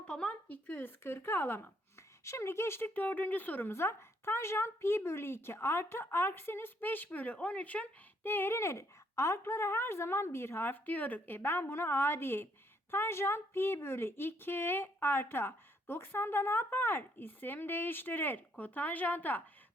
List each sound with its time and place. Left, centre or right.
0.1 s speech: centre
2.2 s a woman's voice: left
8.3 s a woman's voice: left